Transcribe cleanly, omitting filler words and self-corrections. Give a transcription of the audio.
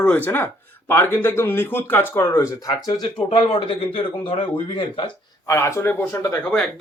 রয়েছে না, পার কিন্তু একদম নিখুঁত কাজ করা রয়েছে। থাকছে হচ্ছে টোটাল বডিতে কিন্তু এরকম ধরনের উইভিং এর কাজ। আর আঁচলের পোর্শনটা দেখাবো। একদম।